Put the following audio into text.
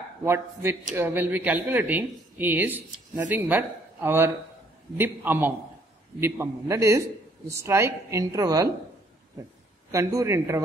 What we will be calculating is nothing but our dip amount, that is the strike interval, contour interval.